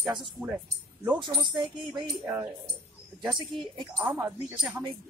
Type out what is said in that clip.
कैसा स्कूल है। लोग समझते हैं कि भाई जैसे कि एक आम आदमी, जैसे हम एक